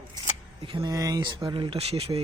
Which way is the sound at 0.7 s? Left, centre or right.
Centre.